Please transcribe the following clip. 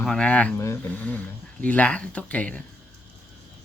ห้องนะ มือเป็นอันนี้นะ ลีลาตกใจนะ